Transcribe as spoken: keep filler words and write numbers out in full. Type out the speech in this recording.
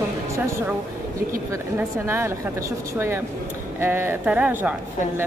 تشجعوا l'équipe nationale، خاطر شفت شوية آه، تراجع في.